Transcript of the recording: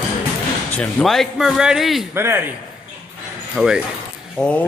Jim Mike Moretti. Monetti. Oh, wait. Oh.